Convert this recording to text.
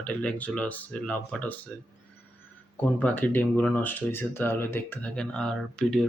একজোড়া আছে, লাভবার্ড আছে। কোন পাখির ডিমগুলো নষ্ট হয়েছে তাহলে দেখতে থাকেন। আর ভিডিওর।